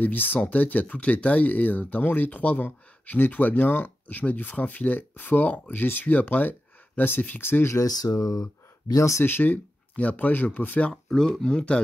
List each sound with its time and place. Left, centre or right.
0.0 s speech: left
7.7 s speech: left
9.2 s speech: left
10.9 s speech: centre